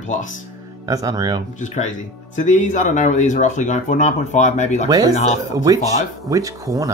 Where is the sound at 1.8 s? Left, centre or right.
Left.